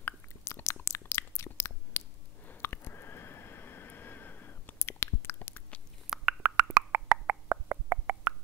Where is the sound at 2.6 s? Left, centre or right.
Left.